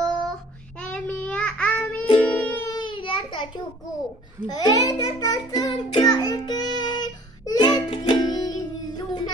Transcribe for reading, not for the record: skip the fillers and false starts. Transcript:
E mia amiga tak cukup. Leti. Luna.